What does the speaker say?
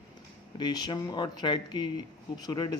रेशम और थ्रेड की खूबसूरत।